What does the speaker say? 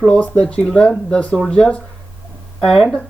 Flows the children, the soldiers and.